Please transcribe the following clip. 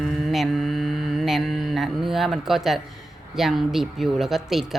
แน่น แน่นนะเนื้อมันก็จะ ยังดิบอยู่แล้วก็ติดกับ